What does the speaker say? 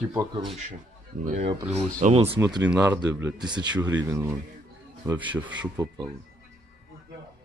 Типа, короче, Да. я ее пригласил. А вон, смотри, нарды, блядь, 1000 гривен вон. Вообще, в шу попало.